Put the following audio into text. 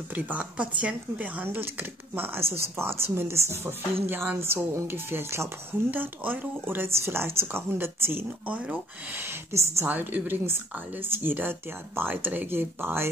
Privatpatienten behandelt, kriegt man, also es war zumindest vor vielen Jahren so ungefähr, ich glaube 100 Euro oder jetzt vielleicht sogar 110 Euro. Das zahlt übrigens alles jeder, der Beiträge bei